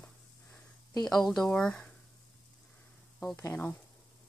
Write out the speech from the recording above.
The old door, old panel.